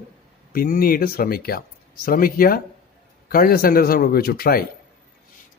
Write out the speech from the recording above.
പിന്നീട് ശ്രമിക്കാം. ശ്രമിക്കുക, കഴിഞ്ഞ സെൻറ്റൻസ് നമ്മൾ ഉപയോഗിച്ചു ട്രൈ.